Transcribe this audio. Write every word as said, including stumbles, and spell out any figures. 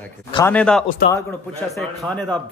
खाने दा उस्ताद को पुछा से खाने दा।